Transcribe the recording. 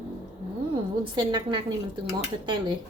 วุ้นเส้นนักๆ นี่มันตึงเหมาะแต๊ๆ เลย